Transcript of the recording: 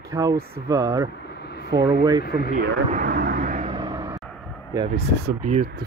Cows were far away from here. Yeah, this is a beautiful.